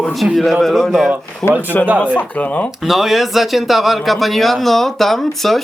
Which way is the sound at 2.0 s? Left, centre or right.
Left.